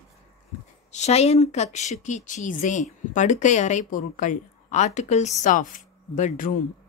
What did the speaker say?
शयन कक्ष की चीज़ें படுக்கை அறை பொருட்கள். Articles of bedroom.